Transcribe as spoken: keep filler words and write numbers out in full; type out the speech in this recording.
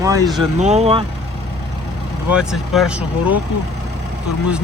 Майже нова, двадцять першого року. Тормозні.